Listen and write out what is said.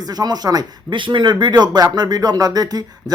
সমস্যা নাই, 20 মিনিটের ভিডিও হোক ভাই, আপনার ভিডিও আমরা দেখি।